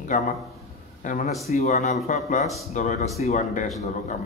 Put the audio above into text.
Gamma. এর মানে C one alpha plus ধরো এটা C one dash ধরো গামা।